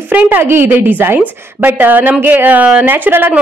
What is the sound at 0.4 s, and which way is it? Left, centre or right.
A woman's voice, right.